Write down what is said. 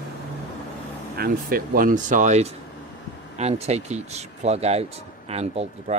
And fit one side and take each plug out and bolt the bracket.